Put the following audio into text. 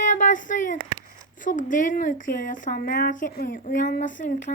Başlayın. Çok derin uykuya yatan, merak etmeyin. Uyanması imkansız.